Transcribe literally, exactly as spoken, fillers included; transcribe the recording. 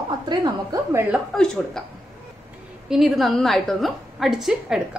അത്രയും നമുക്ക് വെള്ളം ഒഴിച്ചു കൊടുക്കാം. ഇനി ഇത് നന്നായിട്ടൊന്ന് അടിച്ച് എടുക്കാം.